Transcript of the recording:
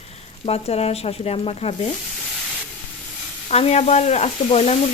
বাচ্চারা শাশুড়ি আম্মা খাবে। আমি আবার আজকে ব্রয়লার মুরগি।